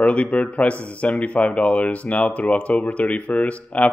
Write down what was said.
Early bird price is $75 now through October 31st.